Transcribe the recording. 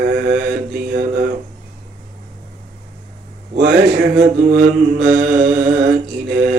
هادي له. وأشهد أن لا إله.